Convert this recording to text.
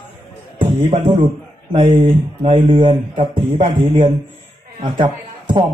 ผีบรรพบุรุษในเรือนกับผีบ้านผีเรือน กับพ่อ